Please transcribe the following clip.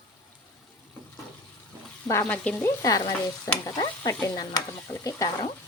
బాగా మగ్గింది. కారం అది వేస్తాం కదా, పట్టింది అనమాట ముక్కలకి కారం.